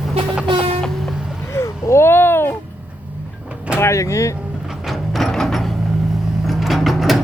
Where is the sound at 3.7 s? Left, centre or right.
Left.